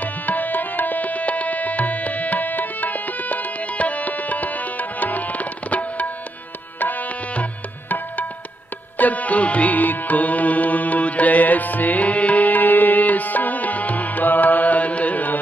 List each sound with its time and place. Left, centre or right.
0.0 s tabla: left
8.9 s music: left